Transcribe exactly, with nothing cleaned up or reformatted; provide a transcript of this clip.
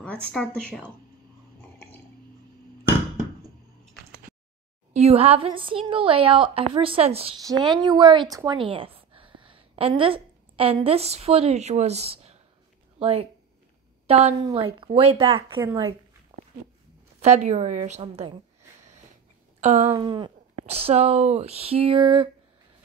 Let's start the show. You haven't seen the layout ever since January twentieth. And this and this footage was like done like way back in like February or something. Um so here.